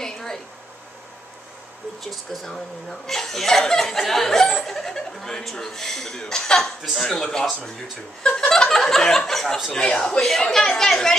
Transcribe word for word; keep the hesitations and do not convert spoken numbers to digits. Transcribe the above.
Three. It just goes on and on. Yeah, it does. The nature of video. This is gonna look awesome on YouTube. Again. Absolutely. Yeah, wait, Guys, guys, ready?